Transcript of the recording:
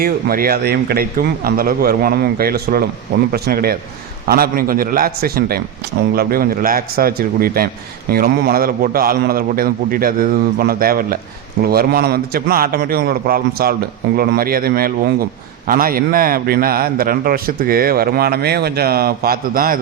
மரியாதையும் கிடைக்கும், அந்த அளவுக்கு வருமானமும் உங்கள் கையில் சுழலும், ஒன்றும் பிரச்சனை கிடையாது. ஆனால் இப்போ நீங்கள் கொஞ்சம் ரிலாக்ஸேஷன் டைம், உங்களை அப்படியே கொஞ்சம் ரிலாக்ஸாக வச்சிருக்கக்கூடிய டைம். நீங்கள் ரொம்ப மனதில் போட்டு ஆள் மனதில் போட்டு எதுவும் பூட்டிட்டு அது இது பண்ண தேவையில்லை. உங்களுக்கு வருமானம் வந்துச்சு அப்படின்னா ஆட்டோமேட்டிக்காக உங்களோட ப்ராப்ளம் சால்வ்டு, உங்களோட மரியாதை மேல் ஓங்கும். ஆனால் என்ன அப்படின்னா இந்த 2.5 வருஷத்துக்கு வருமானமே கொஞ்சம் பார்த்து தான் இது.